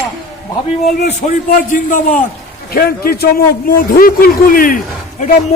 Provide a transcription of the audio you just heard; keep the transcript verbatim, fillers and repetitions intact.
ভাবি বলবে শরীফা জিন্দাবাদ। খেন কি চমক, মধু কুলকুলি এটা।